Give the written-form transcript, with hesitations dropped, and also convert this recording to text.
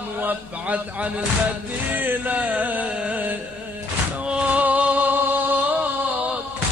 وابعد عن المدينة.